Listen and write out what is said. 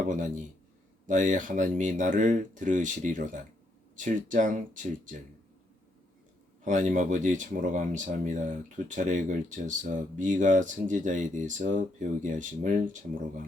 바라보나니 나의 하나님이 나를 들으시리로다. 7장 7절. 하나님 아버지, 참으로 감사합니다. 두 차례에 걸쳐서 미가 선지자에 대해서 배우게 하심을 참으로.